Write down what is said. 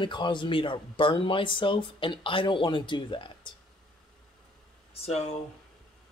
To cause me to burn myself, and I don't want to do that. So.